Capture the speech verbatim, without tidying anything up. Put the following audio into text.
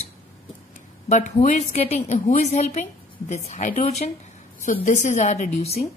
But who is getting, who is helping? This hydrogen. So this is our reducing.